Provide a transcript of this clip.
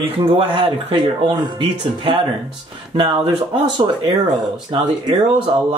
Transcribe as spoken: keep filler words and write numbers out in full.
You can go ahead and create your own beats and patterns. Now there's also arrows. Now the arrows allow